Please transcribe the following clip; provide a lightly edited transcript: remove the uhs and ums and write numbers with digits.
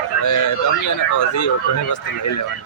હવે ગમીએ ને તો હજી ઘણી વસ્તુ લઈ લેવાની.